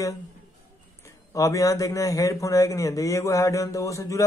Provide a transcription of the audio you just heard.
अब यहाँ देखना है हेडफोन है कि नहीं है, देखिए एगो हेडफोन तो वो से जुड़ा।